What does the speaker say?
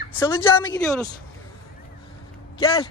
Salıncağa mı gidiyoruz? Gel.